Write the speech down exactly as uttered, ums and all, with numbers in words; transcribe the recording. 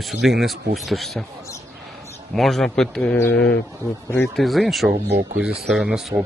Сюди й не спустишся. Можна пит- е, прийти з іншого боку, зі сторони.